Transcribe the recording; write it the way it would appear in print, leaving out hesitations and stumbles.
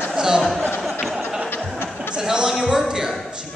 So I said, how long you worked here? She